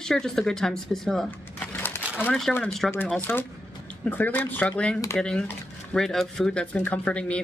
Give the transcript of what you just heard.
Share just the good times, Bismillah. I want to share when I'm struggling also. And clearly I'm struggling getting rid of food that's been comforting me.